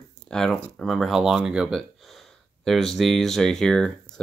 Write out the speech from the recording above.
I don't remember how long ago, but there's these right here.